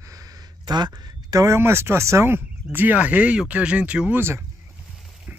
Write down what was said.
Tá? Então é uma situação de arreio que a gente usa.